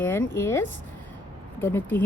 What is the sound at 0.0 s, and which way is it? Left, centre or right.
Speech, centre.